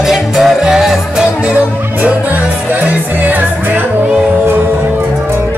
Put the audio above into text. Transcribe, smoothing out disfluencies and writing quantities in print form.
Bien correspondido, unas caricias, mi amor.